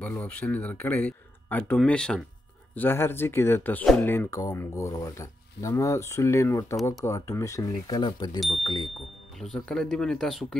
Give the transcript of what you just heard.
بل option یې درکړی دی automation. زه هر ځای کې درته څو line کوم، ګوره ورته دا ما څو line ورته وکړ، automation لیکله، په دې به کلیک وکړو. زه کله دې باندې تاسو.